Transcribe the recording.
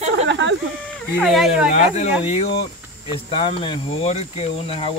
Y de verdad te lo digo, está mejor que unas aguas.